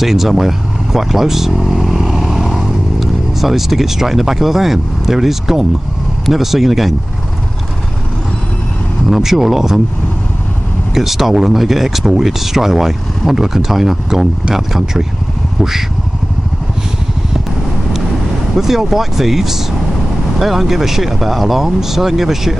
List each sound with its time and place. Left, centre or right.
0.0 s speech: centre
9.1 s speech: centre
11.0 s speech: centre
18.6 s speech: centre